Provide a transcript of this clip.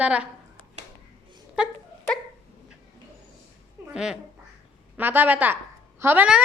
দাঁড়া। মাথা ব্যথা হবে না।